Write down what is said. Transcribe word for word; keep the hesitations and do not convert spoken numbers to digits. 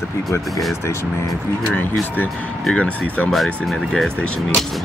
The people at the gas station, man. If you're here in Houston, you're gonna see somebody sitting at the gas station needing some.